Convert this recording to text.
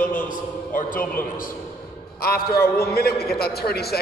Doubles or Dubliners. After our 1 minute, we get that 30 seconds.